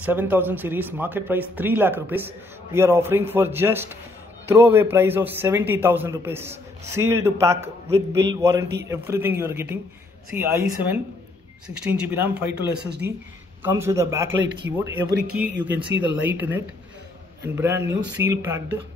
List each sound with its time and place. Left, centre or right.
0.0 s a man's voice: centre
14.4 s speech: right
15.6 s a man's voice: centre